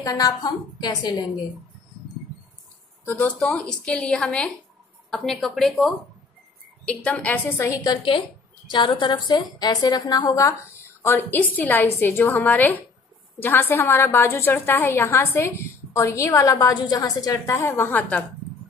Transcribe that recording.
का नाप हम कैसे लेंगे। तो दोस्तों, इसके लिए हमें अपने कपड़े को एकदम ऐसे सही करके चारों तरफ से ऐसे रखना होगा और इस सिलाई से जो हमारे जहां से हमारा बाजू चढ़ता है यहाँ से और ये वाला बाजू जहां से चढ़ता है वहां तक।